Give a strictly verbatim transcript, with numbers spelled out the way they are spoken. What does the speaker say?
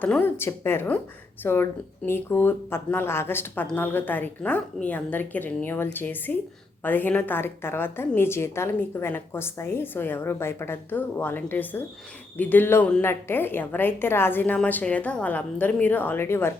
అతను చెప్పారు. సో మీకు పద్నాలుగు ఆగస్టు పద్నాలుగో తారీఖున మీ అందరికీ రెన్యువల్ చేసి పదిహేనో తారీఖు తర్వాత మీ జీతాలు మీకు వెనక్కి వస్తాయి. సో ఎవరు భయపడద్దు, వాలంటీర్స్ విధుల్లో ఉన్నట్టే. ఎవరైతే రాజీనామా చేయలేదో వాళ్ళందరూ మీరు ఆల్రెడీ వర్క్.